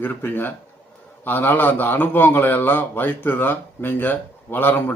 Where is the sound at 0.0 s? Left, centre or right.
Left.